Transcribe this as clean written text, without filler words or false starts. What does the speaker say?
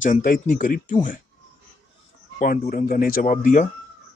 जनता इतनी गरीब क्यों है? पांडुरंगा ने जवाब दिया।